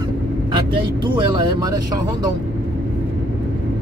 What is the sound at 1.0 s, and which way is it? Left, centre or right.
Speech, centre.